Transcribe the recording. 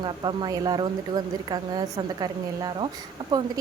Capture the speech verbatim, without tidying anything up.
அப்பா அம்மா எல்லாரும் வந்துட்டு வந்திருக்காங்க, சொந்தக்காரங்க எல்லாரும். அப்போ வந்துட்டு.